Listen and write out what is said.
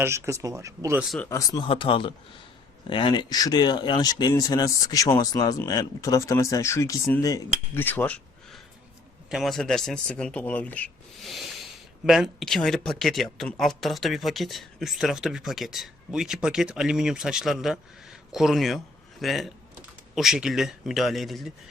Kısmı var. Burası aslında hatalı. Yani şuraya yanlışlıkla eliniz falan sıkışmaması lazım. Eğer bu tarafta mesela şu ikisinde güç var. Temas ederseniz sıkıntı olabilir. Ben iki ayrı paket yaptım. Alt tarafta bir paket, üst tarafta bir paket. Bu iki paket alüminyum saçlarla korunuyor ve o şekilde müdahale edildi.